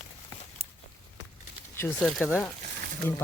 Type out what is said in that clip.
చూసారు కదా, దీని.